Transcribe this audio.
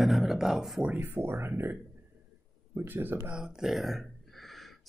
And I'm at about 4,400, which is about there.